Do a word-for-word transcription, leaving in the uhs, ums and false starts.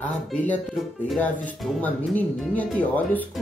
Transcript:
A abelha tropeira avistou uma menininha de olhos.